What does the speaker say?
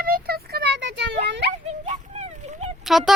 Bir toz kadar da canlandı. Hatta.